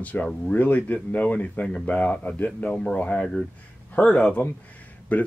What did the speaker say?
Who I really didn't know anything about. I didn't know Merle Haggard, heard of them, but it